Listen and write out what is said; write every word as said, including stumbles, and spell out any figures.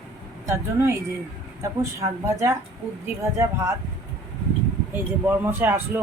তার জন্য এই যে দেখো শাক ভাজা, কুদরি ভাজা, ভাত। এই যে বরমশাই আসলো।